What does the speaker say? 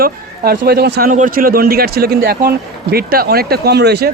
আর সবাই তখন স্নানও করছিল, দণ্ডি কাটছিল, কিন্তু এখন ভিড়টা অনেকটা কম রয়েছে।